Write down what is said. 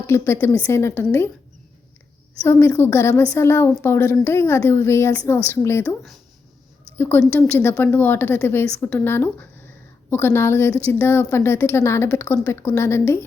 Clip అయితే miss అయినట్టుంది. So మీకు గరం మసాలా పౌడర్ ఉంటే అది వేయాల్సిన అవసరం లేదు. కొంచెం చింతపండు వాటర్ అయితే వేసుకుంటున్నాను. ఒక 4-5 చింతపండు అయితే ఇట్లా నానబెట్టుకొని పెట్టుకున్నానండి.